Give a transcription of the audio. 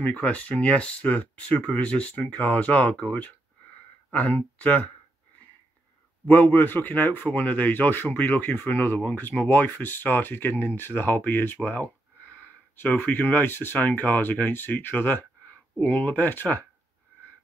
My question, yes, the super resistant cars are good, and well worth looking out for one of these. I shouldn't be looking for another one because my wife has started getting into the hobby as well. So if we can race the same cars against each other, all the better.